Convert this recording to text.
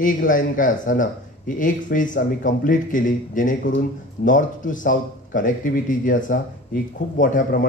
एक लायन काय आसना, ही एक फेज आमी कंप्लीट केली, जेणे करून north two south connectivity जी आसा ही खूब मोठ्या प्रमाणात.